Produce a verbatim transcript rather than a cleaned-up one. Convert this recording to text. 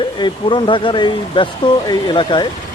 এই পুরান ঢাকার এই ব্যস্ত এই এলাকায়।